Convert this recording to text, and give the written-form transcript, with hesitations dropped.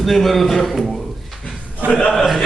З ними розраховували.